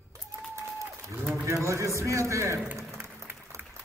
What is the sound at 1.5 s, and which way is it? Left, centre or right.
A man's voice, right.